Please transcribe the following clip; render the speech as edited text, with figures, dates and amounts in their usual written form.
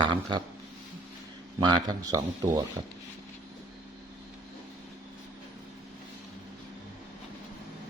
3ครับ มาทั้งสองตัวครับ